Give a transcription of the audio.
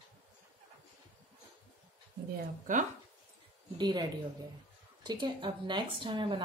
ये आपका D ready हो गया है। ठीक है, अब नेक्स्ट हमें बना।